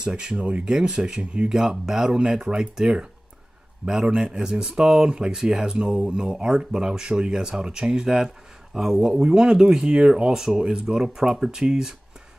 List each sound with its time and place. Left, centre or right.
0.0 s speech: right
0.4 s speech: right
0.7 s speech: right
1.6 s speech: centre